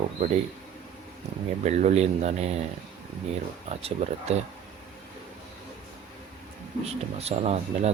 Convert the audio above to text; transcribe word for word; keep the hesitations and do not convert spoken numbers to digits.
ಹೋಗಬೇಡಿ, ನಿಮಗೆ ಬೆಳ್ಳುಳ್ಳಿಯಿಂದನೇ ನೀರು ಆಚೆ ಬರುತ್ತೆ. ಇಷ್ಟು ಮಸಾಲ ಆದಮೇಲೆ.